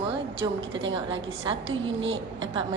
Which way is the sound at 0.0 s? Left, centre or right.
Right.